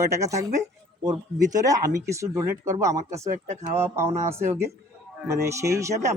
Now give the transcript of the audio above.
কয় টাকা থাকবে ওর ভিতরে আমি কিছু ডোনেট করব, আমার কাছেও একটা খাওয়া পাওনা আছে ওকে, মানে সেই হিসাবে।